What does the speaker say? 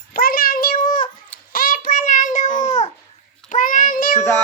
तुझा.